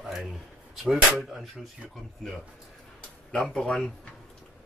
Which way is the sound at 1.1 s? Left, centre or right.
Centre.